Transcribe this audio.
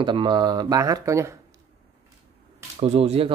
Tầm 3H các nhá. Câu rô riêng.